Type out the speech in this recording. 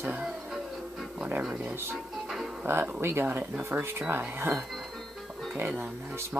To whatever it is. But we got it in the first try. Okay then, a small.